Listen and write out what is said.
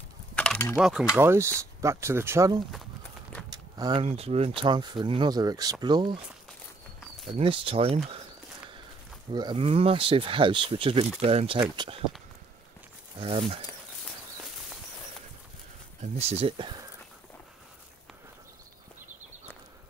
Welcome guys back to the channel, and we're in time for another explore, and this time we're at a massive house which has been burnt out, and this is it.